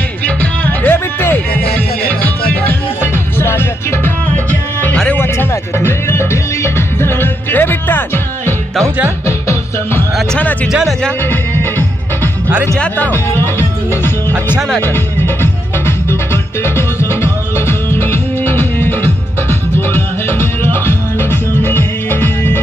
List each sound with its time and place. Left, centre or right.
0.4 s music: left
3.3 s music: left
5.1 s music: left
13.0 s music: left
16.7 s music: left